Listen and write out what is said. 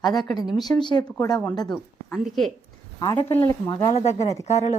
అది అక్కడ నిమిషం సేపు కూడా ఉండదు. అందుకే ఆడపిల్లలకి మగాళ్ళ దగ్గర అధికారాలు.